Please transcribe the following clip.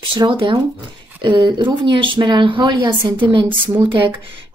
W środę również melancholia, sentyment, smutek.